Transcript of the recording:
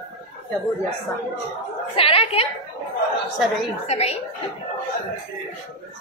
كابوريا الصح. سعرها كام؟ 70. 70.